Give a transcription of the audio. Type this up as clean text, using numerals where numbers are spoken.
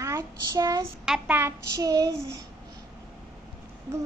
Apaches.